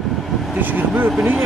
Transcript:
Het is hier gebeurd, meneer.